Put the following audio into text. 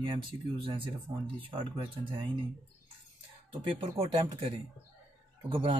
MCQs हैं सिर्फ, only short question हैं ही नहीं। तो पेपर को अटैम्प्ट करें, तो घबराना।